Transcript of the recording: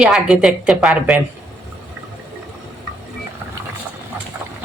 আগে দেখতে পারবেন।